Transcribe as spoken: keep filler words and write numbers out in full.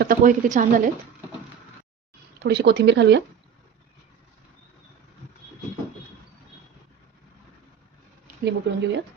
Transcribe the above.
आता पोहे किती छान झालेत. थोडीशी कोथिंबीर घालूया, लिंबू पिळून घेऊयात.